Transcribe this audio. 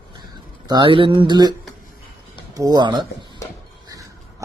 തായ്ലൻഡിൽ പോവാണ്.